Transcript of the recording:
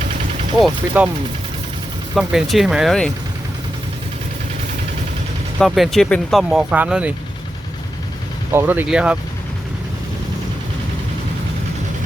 โอ้พี่ต้อม ต้องเปลี่ยนชื่อใหม่แล้วนี่ ต้องเปลี่ยนชื่อเป็นต้อมหมอความแล้วนี่ ออกรถอีกแล้วครับ